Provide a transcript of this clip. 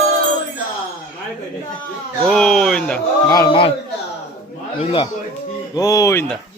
गोविंदा, माळ माळ, गोविंदा गोविंदा.